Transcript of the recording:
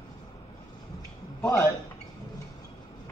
But